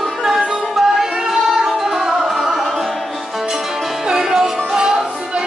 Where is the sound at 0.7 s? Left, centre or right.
Centre.